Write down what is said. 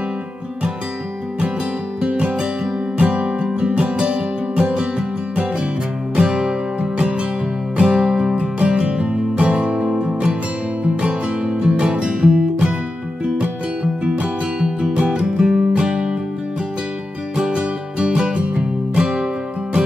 (no speech)